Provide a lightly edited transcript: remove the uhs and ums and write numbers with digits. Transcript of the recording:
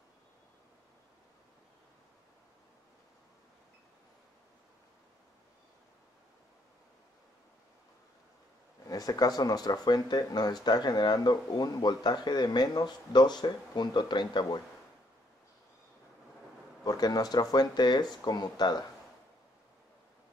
En este caso nuestra fuente nos está generando un voltaje de menos 12.30 volt, porque nuestra fuente es conmutada.